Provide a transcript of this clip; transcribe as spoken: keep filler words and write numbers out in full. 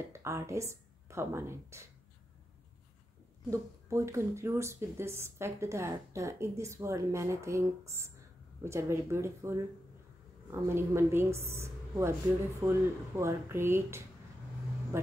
Art is permanent. The poet concludes with this fact that uh, in this world many things which are very beautiful, uh, many human beings who are beautiful, who are great, but